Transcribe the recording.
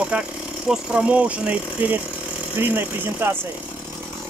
Как постпромоушены перед длинной презентацией.